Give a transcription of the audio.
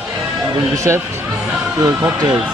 In so einem Geschäft für Cocktails.